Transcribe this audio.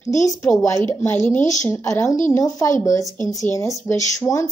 These provide myelination around the nerve fibers in CNS where Schwann